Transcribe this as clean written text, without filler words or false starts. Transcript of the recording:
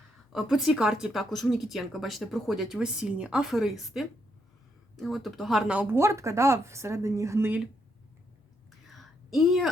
По цій карті також у Нікітенка, бачите, проходять весільні аферисти. От, тобто гарна обгортка, да, всередині гниль. І